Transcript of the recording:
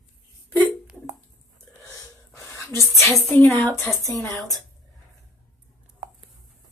I'm just testing it out, testing it out.